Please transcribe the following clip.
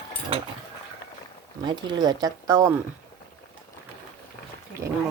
ไม้ที่เหลือจากต้ม แกงห